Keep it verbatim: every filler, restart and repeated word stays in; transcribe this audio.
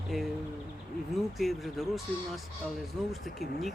Е, І внуки вже дорослі в нас, але знову ж таки в них.